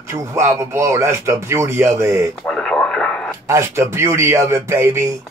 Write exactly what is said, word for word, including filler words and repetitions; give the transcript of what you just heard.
Two five a blow. That's the beauty of it. One to talk to. That's the beauty of it, baby.